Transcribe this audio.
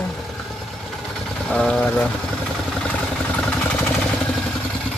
और।